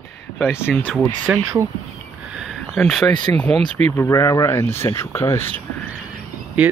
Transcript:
Facing towards Central and facing Hornsby, Berowra and the Central Coast. It